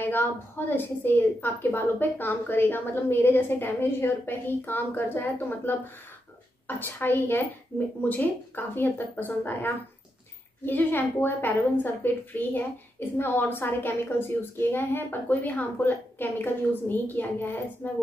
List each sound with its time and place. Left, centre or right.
0.0 s a woman's voice: left
6.8 s a woman's voice: left